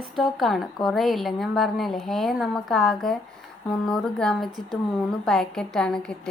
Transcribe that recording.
സ്റ്റോക്കാണ്, കുറേ ഇല്ല. ഞാൻ പറഞ്ഞില്ലേ, ഹേ നമുക്കാകെ 300 ഗ്രാം വെച്ചിട്ട് 3 പാക്കറ്റാണ് കിട്ടിയത്.